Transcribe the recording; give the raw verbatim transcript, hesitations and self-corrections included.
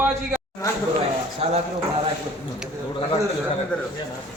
ಸಾಲ.